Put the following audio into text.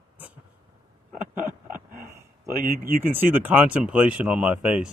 Like you can see the contemplation on my face.